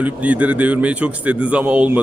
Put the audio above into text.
Kulüp lideri devirmeyi çok istediniz ama olmadı.